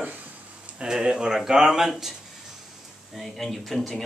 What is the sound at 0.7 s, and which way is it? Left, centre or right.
Speech, centre.